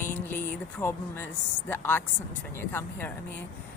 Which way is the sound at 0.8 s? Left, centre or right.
Centre.